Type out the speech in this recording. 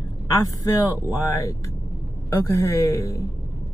I felt like, okay,